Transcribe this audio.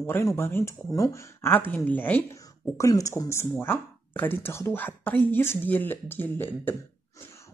منورين وباغيين تكونوا عاطين العين وكلمتكم مسموعة، غادي تاخذوا واحد الطريف ديال الدم.